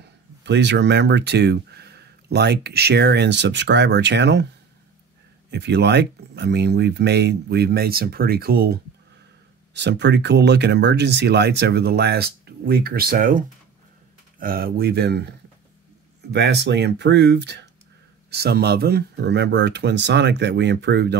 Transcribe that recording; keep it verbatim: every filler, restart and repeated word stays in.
Please remember to like, share, and subscribe our channel if you like. I mean, we've made we've made some pretty cool some pretty cool looking emergency lights over the last week or so. Uh, we've im- vastly improved some of them. Remember our Twin Sonic that we improved